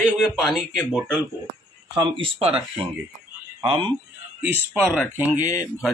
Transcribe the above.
हुए पानी के बोतल को हम इस पर रखेंगे, हम इस पर रखेंगे।